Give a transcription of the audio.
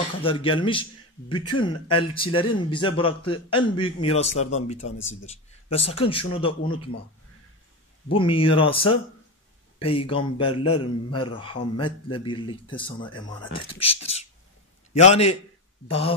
Kadar gelmiş bütün elçilerin bize bıraktığı en büyük miraslardan bir tanesidir. Ve sakın şunu da unutma. Bu mirası peygamberler merhametle birlikte sana emanet etmiştir. Yani.